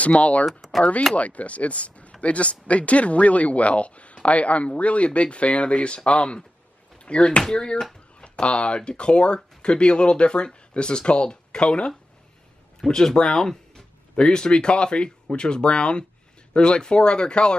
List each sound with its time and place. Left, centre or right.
0.0 s speech: left
12.8 s speech: centre